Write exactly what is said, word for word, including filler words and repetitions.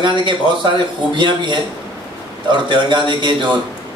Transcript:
तेलंगाना के बहुत सारे खूबियाँ भी हैं और तेलंगाना के जो।